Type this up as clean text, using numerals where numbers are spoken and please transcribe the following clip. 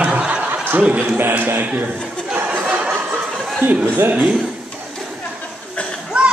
It's really getting bad back here. Pete, was that you?